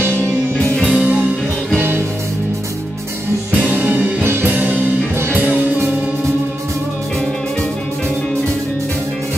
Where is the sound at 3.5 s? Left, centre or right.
Right.